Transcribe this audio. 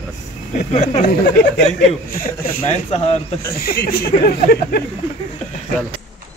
Thank you. मॅनचा हा अर्थ. चल.